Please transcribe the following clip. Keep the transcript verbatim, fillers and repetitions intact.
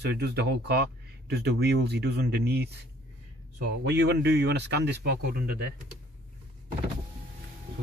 So it does the whole car, it does the wheels, it does underneath. So what you wanna do, you wanna scan this barcode under there. So